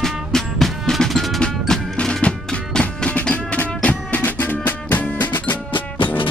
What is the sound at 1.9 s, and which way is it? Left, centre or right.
Music, centre.